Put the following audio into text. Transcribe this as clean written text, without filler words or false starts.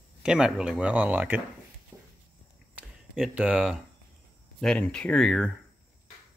Came out really well. I like it. That interior.